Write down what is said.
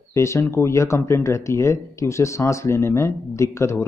Patient को यह complaint रहती है कि उसे सांस लेने में दिक्कत हो।